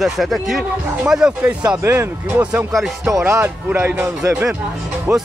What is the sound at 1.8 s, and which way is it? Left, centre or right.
Speech, right.